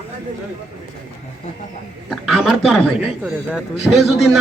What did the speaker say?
আমার তো আর হয় নাই। সে যদি না।